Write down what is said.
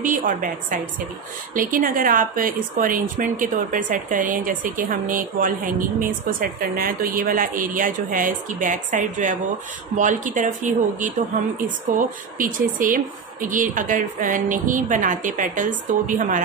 भी और back side से भी। लेकिन अगर आप इसको अरेंजमेंट के तौर पर सेट कर रहे हैं, जैसे कि हमने एक वॉल हैंगिंग में इसको सेट करना है, तो ये वाला एरिया जो है इसकी बैक साइड जो है वो वॉल की तरफ ही होगी, तो हम इसको पीछे से ये अगर नहीं बनाते पेटल्स तो भी हमारा।